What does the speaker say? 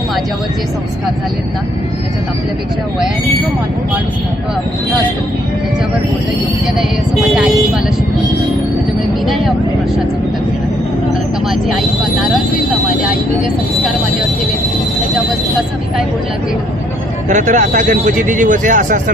माझ्यावर जे संस्कार झालेत ना, त्याच्यात आपल्यापेक्षा वयाने जो माणूस मोठा मोठा असतो त्याच्यावर बोलणं योग्य नाही असं माझ्या आईने मला शिकवलं. त्याच्यामुळे मी नाही या प्रश्नाचं उत्तर देणार, कारण का माझी आई नाराज होईल ना. माझ्या आईने जे संस्कार माझ्यावर केले त्याच्यावर कसं मी काय बोलणार वेगळं? खरं तर आता गणपती दिवस आहे असं असताना.